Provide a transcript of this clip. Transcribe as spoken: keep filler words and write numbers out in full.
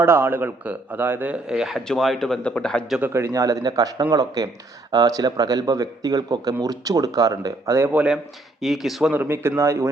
ആളുകൾക്ക്, അതായത് ഹജ്ജുമായിട്ട് ബന്ധപ്പെട്ട് ഹജ്ജൊക്കെ കഴിഞ്ഞാൽ അതിന്റെ കഷ്ണങ്ങളൊക്കെ ചില പ്രഗത്ഭ വ്യക്തികൾക്കൊക്കെ മുറിച്ചു കൊടുക്കാറുണ്ട്. അതേപോലെ ഈ കിസ്വ നിർമ്മിക്കുന്ന.